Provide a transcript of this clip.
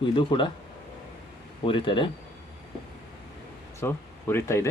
ಇದು ಕೂಡ ಉರಿತದೆ. ಸೊ ಉರಿತಾ ಇದೆ.